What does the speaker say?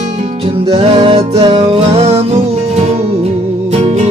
Canda tawamu.